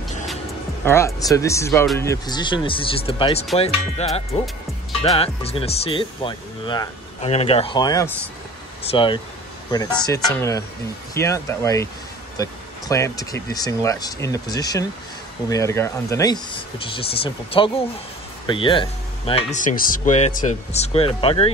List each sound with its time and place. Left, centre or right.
0.8 s speech: centre